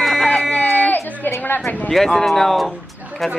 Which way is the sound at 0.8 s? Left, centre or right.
Left.